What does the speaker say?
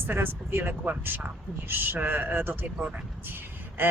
Teraz o wiele głębsza niż do tej pory.